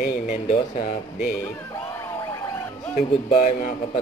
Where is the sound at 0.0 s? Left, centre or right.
Left.